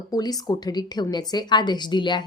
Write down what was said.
Police कोठडीत ठेवण्याचे आदेश दिले आहेत.